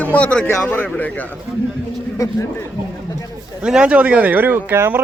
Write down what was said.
മാത്രം ക്യാമറ എവിടേക്കാ? അല്ല, ഞാൻ ചോദിക്കുന്നതേ ഒരു ക്യാമറ.